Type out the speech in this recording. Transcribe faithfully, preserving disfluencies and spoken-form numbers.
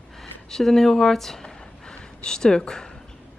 Zit een heel hard stuk.